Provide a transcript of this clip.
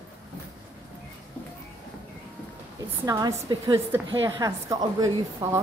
It's nice because the pier has got a roof on.